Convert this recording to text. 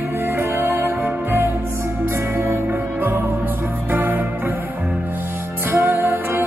Told you.